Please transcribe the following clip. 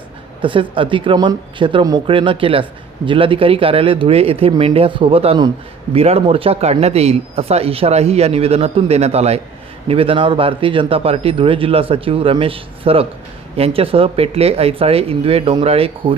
तसेच अतिक्रमण क्षेत्र मोकळे न केल्यास जिल्हाधिकारी कार्यालय धुळे येथे मेंढ्या सोबत आणून बिराड मोर्चा काढण्यात येईल, असा इशाराही या निवेदनातून देण्यात आला आहे. निवेदनावर भारतीय जनता पार्टी धुळे जिल्हा सचिव रमेश सरक यांच्यासह पेटले, ऐचाळे, इंदवे, डोंगराळे, खोरी.